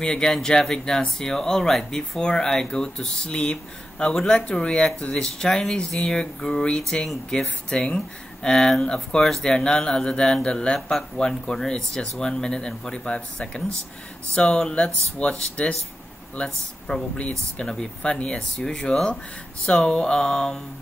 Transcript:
Me again, Jeff Ignacio. Alright, before I go to sleep, I would like to react to this Chinese New Year greeting gifting. And of course, they are none other than the Lepak One Corner. It's just 1 minute and 45 seconds. So let's watch this. Let's probably it's gonna be funny as usual. So.